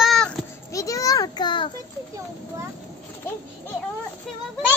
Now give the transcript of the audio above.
Vidéo encore. Et on.